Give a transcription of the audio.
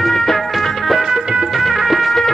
(no speech)